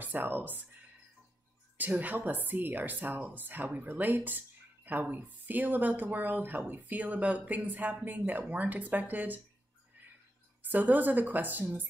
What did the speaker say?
Ourselves to help us see ourselves, how we relate, how we feel about the world, how we feel about things happening that weren't expected. So those are the questions.